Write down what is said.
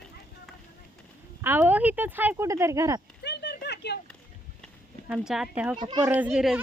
अहो, इथंच आहे कुठेतरी घरात. आमच्या आत्या हो का परस बिरस.